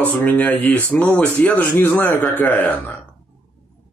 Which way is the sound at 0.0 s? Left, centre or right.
Centre.